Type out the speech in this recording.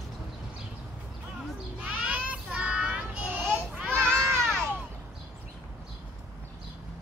Next song is Fly.